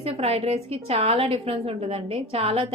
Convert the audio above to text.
Fried రైస్కి చాలా difference ఉంటుందండి. చాలా.